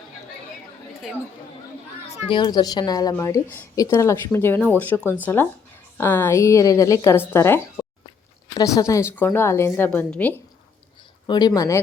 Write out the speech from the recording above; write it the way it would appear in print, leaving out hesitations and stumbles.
ದೇವ್ರ ದರ್ಶನ ಎಲ್ಲ ಮಾಡಿ ಈ ಥರ ಲಕ್ಷ್ಮೀ ದೇವಿನ ವರ್ಷಕ್ಕೊಂದ್ಸಲ ಈ ಏರಿಯಾದಲ್ಲಿ ಕರೆಸ್ತಾರೆ. ಪ್ರಸಾದ ಇಸ್ಕೊಂಡು ಅಲ್ಲಿಂದ ಬಂದ್ವಿ ನೋಡಿ ಮನೆಗೆ.